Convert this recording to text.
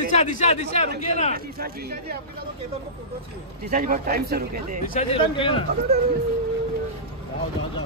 दिशा दिशा दिशा, रुकिए ना। दिशा जी बहुत टाइम से रुके थे। दिशा जी, रुकिए ना।